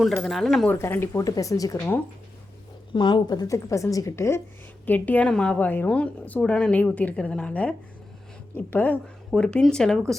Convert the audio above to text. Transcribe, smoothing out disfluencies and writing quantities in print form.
நம்ம ஒரு கரண்டி போட்டு பிசைஞ்சிக்கிறோம். மாவு பதத்துக்கு பிசைஞ்சிக்கிட்டு கெட்டியான மாவாயிரும் சூடான நெய் ஊற்றி இருக்கிறதுனால. இப்போ ஒரு பிஞ்ச் அளவுக்கு.